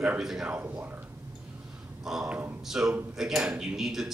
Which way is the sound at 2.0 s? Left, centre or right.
Centre.